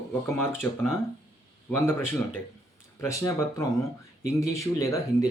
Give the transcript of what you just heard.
ఒక మార్కు చొప్పున 100 ప్రశ్నలు ఉంటాయి. ప్రశ్నపత్రం ఇంగ్లీషు లేదా హిందీ.